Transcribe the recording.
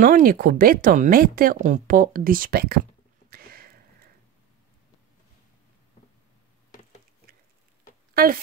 In ogni cubetto mette un po' di speck. Al